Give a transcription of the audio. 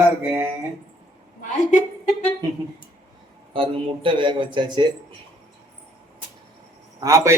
இருக்கேன். பாருங்க, முட்டை வேக வச்சாச்சு. ஆபாயில்.